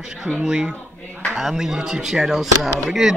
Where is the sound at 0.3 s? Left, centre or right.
Centre.